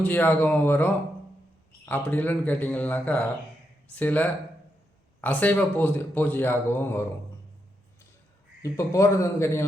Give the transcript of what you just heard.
பூஜையாகவும் வரும். அப்படி இல்லைன்னு கேட்டிங்கன்னாக்கா சில அசைவ பூஜையாகவும் வரும். இப்போ போகிறது வந்து கேட்டிங்கன்னா.